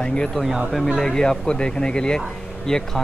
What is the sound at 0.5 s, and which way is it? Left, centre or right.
Speech, centre.